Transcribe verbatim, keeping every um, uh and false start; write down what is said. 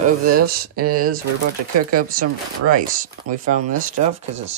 Of this is we're about to cook up some rice. We found this stuff because it's